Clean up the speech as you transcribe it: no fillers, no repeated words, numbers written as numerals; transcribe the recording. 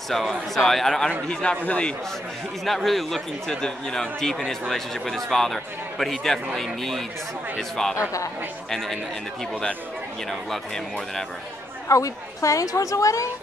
So I don't. He's not really looking to deepen his relationship with his father, but he definitely needs his father. And the people that love him more than ever. Are we planning towards a wedding?